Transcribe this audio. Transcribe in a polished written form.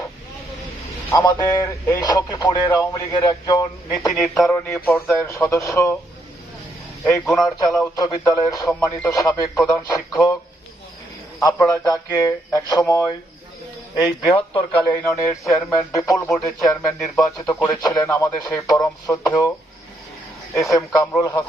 আমাদের এই সখীপুরের আওয়ামী লীগের একজন নীতি নির্ধারণী পর্যায়ের সদস্য, এই গুনারচালা উচ্চ বিদ্যালয়ের সম্মানিত সাবেক প্রধান শিক্ষক, আপনারা যাকে একসময় এই বৃহত্তর কালিয়া ইউনিয়নের চেয়ারম্যান, বিপুল ভোটের চেয়ারম্যান নির্বাচিত করেছিলেন, আমাদের সেই পরম শ্রদ্ধেয় SM Kamrul Hasan.